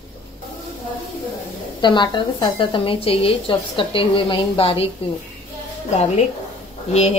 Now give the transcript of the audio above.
टमाटर के साथ साथ हमें चाहिए चॉप्स कटे हुए महीन बारीक गार्लिक। ये है।